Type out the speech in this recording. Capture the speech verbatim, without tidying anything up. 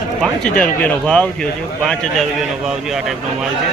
પાંચ હજાર રૂપિયાનો ભાવ થયો છે. પાંચ હજાર રૂપિયાનો ભાવ થયો. આ ટાઈપનો માલ છે.